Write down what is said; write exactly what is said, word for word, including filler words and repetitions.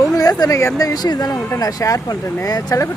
உங்களுக்கு தான் சொன்னேன், எந்த விஷயம் இருந்தாலும் உங்கள்கிட்ட நான் ஷேர் பண்ணுறேன்னு. செல்லக்குட்டி.